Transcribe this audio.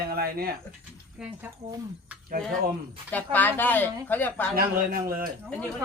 งอะไรเนี่ย แกงชะอม แกงชะอม จับปลาได้เขาเรียกปลา นั่งเลยนั่งเลย อันนี้